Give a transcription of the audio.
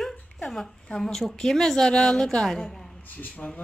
Tamam. Çok yeme, zararlı gari. Şişmanlar.